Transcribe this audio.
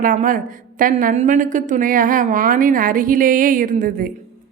தன் நண்பனுக்குத் துணையாக மானின் அருகிலேயே இருந்தது.